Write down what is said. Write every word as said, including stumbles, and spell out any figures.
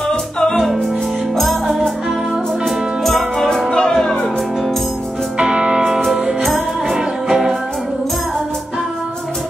Oh, oh, oh, oh. Oh, oh, oh. Oh, oh, oh.